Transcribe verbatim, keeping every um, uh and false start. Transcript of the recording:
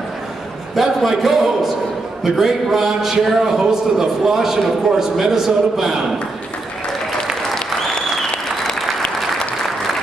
That's my co-host, the great Ron Schara, host of The Flush, and of course, Minnesota Bound.